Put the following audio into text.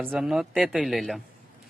জন্য তেতই লইলাম।